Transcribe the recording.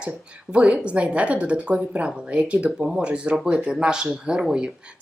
Ви знайдете додаткові правила, які допоможуть зробити наших героїв.